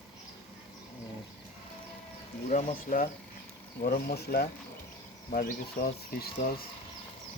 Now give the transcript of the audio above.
গুঁড়া মশলা, গরম মশলা, barbecue sauce, fish sauce.